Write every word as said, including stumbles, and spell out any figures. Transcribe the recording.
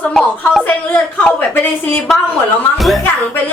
สมองเข้าเส้นเลือดเข้าแบบไปใน cerebrum หมดแล้วมั้งทุกอย่างมันเป็น